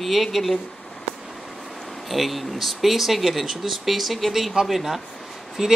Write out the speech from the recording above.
ইয়ে গেলেন, এই স্পেসে গেলেন, শুধু স্পেসে গেলেই হবে না, ফিরে।